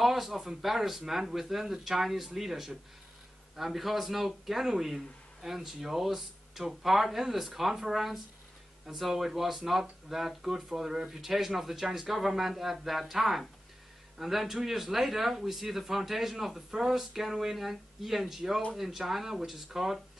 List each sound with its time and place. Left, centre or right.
0.0 s speech: centre